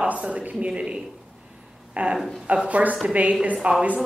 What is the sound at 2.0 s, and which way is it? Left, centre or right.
A woman's voice, right.